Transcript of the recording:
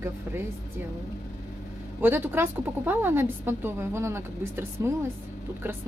Гофре сделаю. Вот эту краску покупала, она беспонтовая. Вон она как быстро смылась. Тут